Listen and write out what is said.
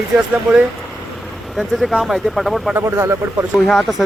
Busy असल्यामुळे त्यांचं जे काम आहे ते पटापट पटापट झालं. पण परशु ह्या आता.